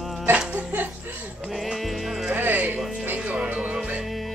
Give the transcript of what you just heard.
Alright, it's mangled a little bit.